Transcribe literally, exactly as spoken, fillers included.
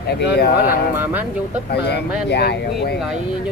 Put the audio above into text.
Tại vì Nên mỗi lần mà mấy anh YouTube mà mấy anh quay phim lại.